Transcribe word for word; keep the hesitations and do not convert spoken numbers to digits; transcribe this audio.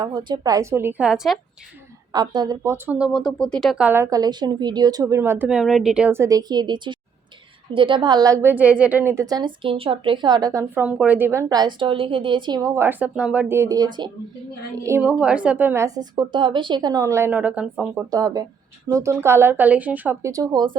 হচ্ছে প্রাইসও লেখা আছে। আপনাদের পছন্দ মতো প্রতিটা colour collection video ছবির মাধ্যমে আমরা ডিটেলসে দেখিয়ে দিচ্ছি। যেটা ভাল লাগবে, যে যেটা নিতে চান স্ক্রিনশট রেখে অর্ডার কনফার্ম করে দিবেন। প্রাইসটাও লিখে দিয়েছি, imo WhatsApp number দিয়ে দিয়েছি। ইমো হোয়াটসঅ্যাপে মেসেজ করতে হবে, সেখানে online order confirm করতে হবে। নতুন কালার কালেকশন সব কিছু হোলসেল।